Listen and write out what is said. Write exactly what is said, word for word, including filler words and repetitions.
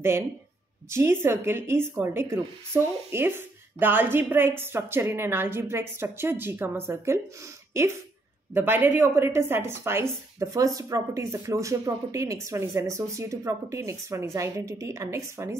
Then G circle is called a group. So if the algebraic structure, in an algebraic structure G comma circle, if the binary operator satisfies the first property is the closure property, next one is an associative property, next one is identity, and next one is